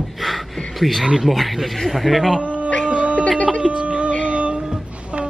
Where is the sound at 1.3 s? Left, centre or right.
Centre.